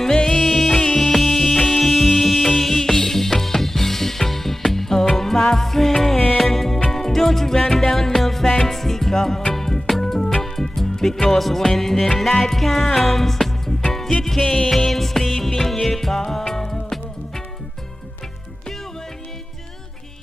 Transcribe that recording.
Make. Oh, my friend, don't you run down no fancy car, because when the night comes, you can't sleep in your car. You and your two kids.